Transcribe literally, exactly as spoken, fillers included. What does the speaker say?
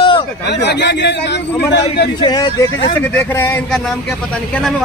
अमर भाई पीछे है, देखे जैसे कि देख रहे हैं, इनका नाम क्या पता नहीं, क्या नाम है?